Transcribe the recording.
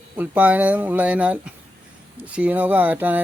ഉൽപ്പാദനം ഉള്ളതിനാൽ ക്ഷീണമൊക്കെ അകറ്റാനായിട്ട്.